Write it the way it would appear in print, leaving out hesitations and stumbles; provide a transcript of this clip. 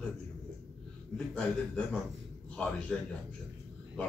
Da bilmir. İndi bəllidir də, mən xaricdən gəlmişəm.